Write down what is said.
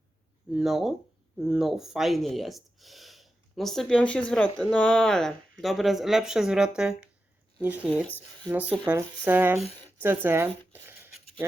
No, no fajnie jest. No sypią się zwroty, no ale dobre, lepsze zwroty niż nic. No super, C, C, C.